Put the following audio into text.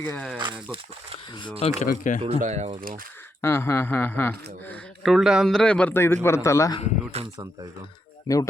ಗೊತ್ತು ಇದು. Okay okay ಟುಲ್ಡಾ ಯಾವುದು? ಹಾಂ ಹಾಂ ಹಾಂ ಹಾಂ ಟುಲ್ಡಾ ಅಂದರೆ ಬರ್ತಾ ಇದಕ್ಕೆ ಬರ್ತಲ್ಲ. ಇದು ನ್ಯೂಟನ್ಸ್ ಅಂತ ಇದು. ನ್ಯೂಟನ್.